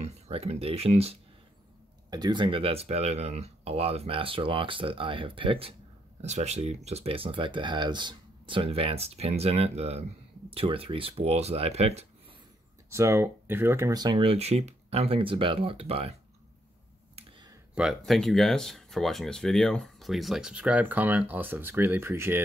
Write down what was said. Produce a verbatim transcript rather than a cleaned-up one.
Recommendations. I do think that that's better than a lot of master locks that I have picked, especially just based on the fact that it has some advanced pins in it, the two or three spools that I picked. So if you're looking for something really cheap, I don't think it's a bad lock to buy. But thank you guys for watching this video. Please like, subscribe, comment, all stuff is greatly appreciated.